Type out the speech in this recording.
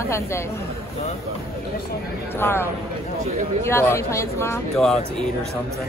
Valentine's Day. Tomorrow. Do you have any plans tomorrow? Go out to eat or something.